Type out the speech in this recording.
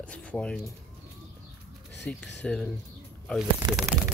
It's flown 6, 7, over 7 hours.